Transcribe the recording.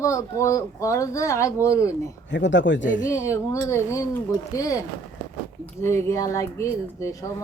করে যে আই বই রইনি। হে কথা কইছে। এদিন এগুলো এদিন গইতে যে গিয়া লাগি যে সময়।